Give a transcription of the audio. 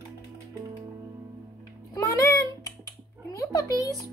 Come on in. Come here, puppies.